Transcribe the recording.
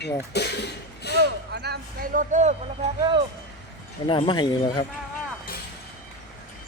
ว่า เออเอาน้ำใส่รถเด้อคนละแพ็คเด้อ เอาน้ำมาให้อีกแล้วครับ มามา